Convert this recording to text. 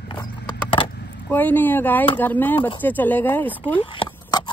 कोई नहीं है गाइस घर में, बच्चे चले गए स्कूल।